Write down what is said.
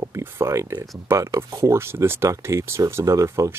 Help you find it. But of course, this duct tape serves another function.